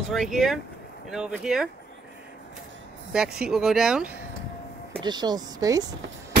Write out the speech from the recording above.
Right here and over here. Back seat will go down for additional space.